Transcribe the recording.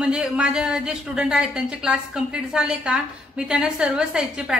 म्हणजे माझ्या जे स्टुडंट आहेत त्यांचे क्लास कंप्लीट झाले का मी त्यांना सर्व साईजचे.